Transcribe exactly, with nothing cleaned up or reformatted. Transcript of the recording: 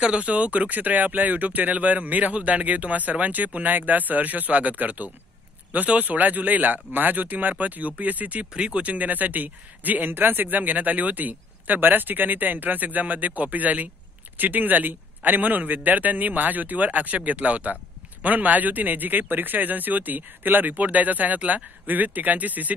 नमस्कार दोस्तो, कुरुक्षेत्र या आपल्या युट्यूब चॅनलवर मी राहुल दांडगे तुम्हा सर्वांचे पुन्हा एकदा सहर्ष स्वागत करतो. दोस्तो, सोळा जुलैला महाज्योतीमार्फत युपीएससीची फ्री कोचिंग देण्यासाठी जी एंट्रन्स एक्झाम घेण्यात आली होती, तर बऱ्याच ठिकाणी त्या एंट्रन्स एक्झाममध्ये कॉपी झाली, चिटिंग झाली आणि म्हणून विद्यार्थ्यांनी महाज्योतीवर आक्षेप घेतला होता. म्हणून महाज्योतीने जी काही परीक्षा एजन्सी होती तिला रिपोर्ट द्यायचा सांगितला. विविध ठिकाणची सीसी.